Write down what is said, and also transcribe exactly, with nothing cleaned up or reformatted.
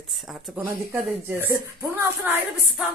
Artık ona dikkat edeceğiz. Bunun altına ayrı bir stand.